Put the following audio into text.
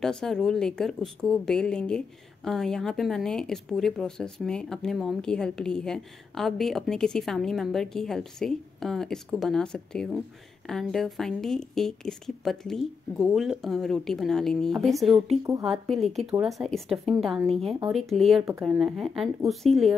सा रोल लेकर उसको बेल लेंगे। यहाँ पे मैंने इस पूरे प्रोसेस में अपने मॉम की हेल्प ली है। आप भी अपने किसी फैमिली मेम्बर की हेल्प से इसको बना सकते हो। एंड फाइनली एक इसकी पतली गोल रोटी बना लेनी है। अब इस रोटी को हाथ पे लेके थोड़ा सा स्टफिंग डालनी है और एक लेयर पकड़ना है एंड उसी लेयर।